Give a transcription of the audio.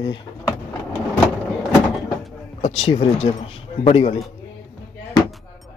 अच्छी फ्रिज है, बड़ी वाली।